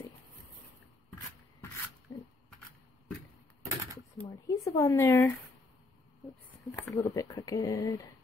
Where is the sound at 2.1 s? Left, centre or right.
Centre.